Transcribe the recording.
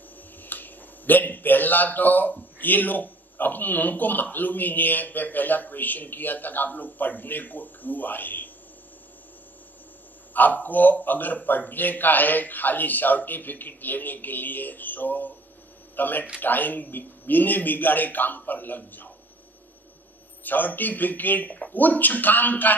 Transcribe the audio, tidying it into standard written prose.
Ben पहला तो ये लोग उनको मालूम ही नहीं है। मैं पहला क्वेश्चन किया था कि आप लोग पढ़ने को क्यों आए। आपको अगर पढ़ने का है खाली सर्टिफिकेट लेने के लिए, सो तुम्हें टाइम बिने बिगाड़े काम पर लग जाओ। सर्टिफिकेट कुछ काम का।